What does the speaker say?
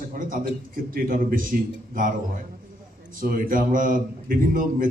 করে তাদের ক্ষেত্রে এটা আরো বেশি গাঢ় হয়। সো এটা আমরা বিভিন্ন।